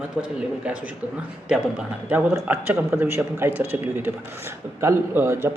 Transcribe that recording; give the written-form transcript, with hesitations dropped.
महत्त्वाच्या लेवल काय असू शकतात ना, ते आपण पाहणार आहे. त्या अगोदर आजच्या कामकाजाविषयी आपण काय चर्चा केली होती ते पहा. काल ज्या.